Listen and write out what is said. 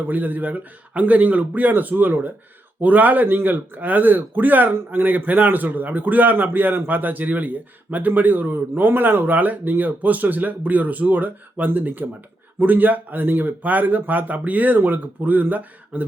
வெளியில் தெரிவார்கள். அங்கே நீங்கள் இப்படியான சூழலோட ஒரு ஆளை நீங்கள், அதாவது குடிகாரன் அங்கே பெனான்னு சொல்கிறது, அப்படி குடிகாரன் அப்படியாரன் பார்த்தா சரி வழியே, மற்றும்படி ஒரு நார்மலான ஒரு ஆளை நீங்கள் போஸ்ட் ஆஃபீஸில் இப்படி ஒரு ஷூவோட வந்து நிற்க மாட்டார். முடிஞ்சால் அதை நீங்கள் பாருங்கள். பார்த்து அப்படியே உங்களுக்கு புரியிருந்தால் அந்த.